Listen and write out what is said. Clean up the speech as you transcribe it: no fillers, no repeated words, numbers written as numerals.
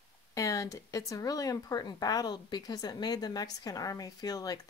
And it's a really important battle because it made the Mexican army feel like